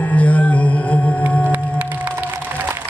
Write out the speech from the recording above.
Μυαλό.